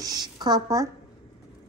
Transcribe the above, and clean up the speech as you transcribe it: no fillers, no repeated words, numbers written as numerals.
Copper.